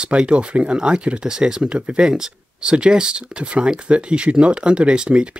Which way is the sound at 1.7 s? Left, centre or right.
Right.